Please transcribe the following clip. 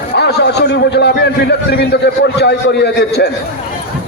আশাশুনি উপজেলা বিএনপি নেতৃবৃন্দকে পরিচয় করিয়ে দিচ্ছেন।